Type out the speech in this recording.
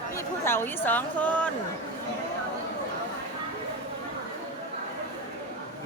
มีผู้เฒ่าอยู่สองคน